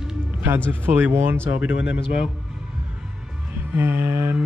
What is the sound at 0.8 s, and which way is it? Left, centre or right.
Speech, right.